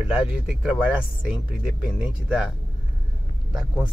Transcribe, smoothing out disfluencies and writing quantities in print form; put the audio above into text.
Verdade, a gente tem que trabalhar sempre, independente da